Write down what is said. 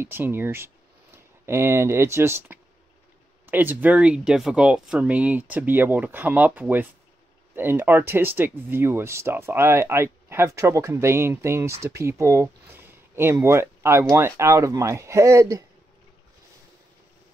18 years, and it's very difficult for me to be able to come up with an artistic view of stuff. I have trouble conveying things to people and what I want out of my head.